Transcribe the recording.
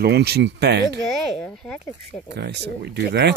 Launching pad. Okay, so we do that.